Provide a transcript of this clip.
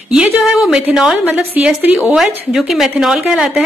ये जो है वो मेथेनॉल मतलब CH3OH जो कि मेथेनॉल कहलाता है।